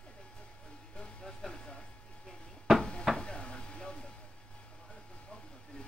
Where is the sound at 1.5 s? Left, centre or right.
Left.